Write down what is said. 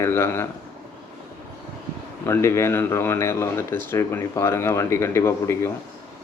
இருக்காங்க. வண்டி வேணுன்றவங்க நேரில் வந்து டெஸ்ட் ட்ரைவ் பண்ணி பாருங்கள். வண்டி கண்டிப்பாக பிடிக்கும்.